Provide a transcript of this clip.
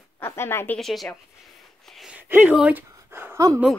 Oh, never mind, Pikachu's here. Hey guys, I'm Mo.